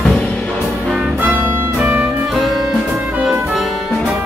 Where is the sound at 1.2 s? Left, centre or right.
Right.